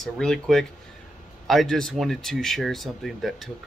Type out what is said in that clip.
So really quick, I just wanted to share something that took